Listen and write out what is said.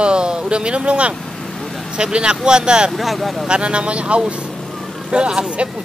Udah minum belum, Kang? Udah. Saya beliin aqua ntar. Udah. Karena namanya aus. Asep.